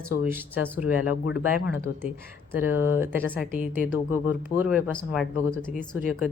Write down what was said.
24च्या सूर्याला good bye म्हणत होते. तर त्याच्यासाठी ते दोघं भरपूर वेळपासून वाट बघत होते की सूर्य कधी.